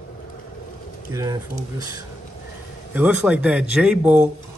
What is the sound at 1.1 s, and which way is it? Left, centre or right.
Speech, centre.